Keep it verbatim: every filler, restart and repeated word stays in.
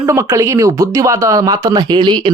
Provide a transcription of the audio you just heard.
ಮಕ್ಕಳಿಗೆ ನೀವು ಬುದ್ಧಿವಾದ ಮಾತನ್ನ ಹೇಳಿ.